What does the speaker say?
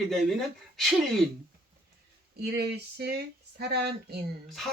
되면은 실인. 일을 실 사람인.